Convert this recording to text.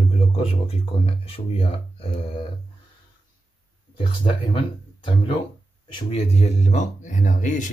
الجلوكوز هو كيكون شوية كيخص دائما تعملوا شوية ديال الماء هنا غير.